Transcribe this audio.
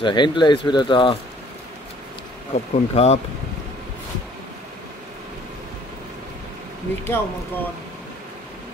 Der Händler ist wieder da. ขอบคุณครับ มีแก้วมังกร